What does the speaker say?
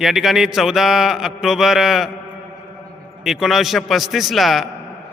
या ठिकाणी 14 ऑक्टोबर 1935ला.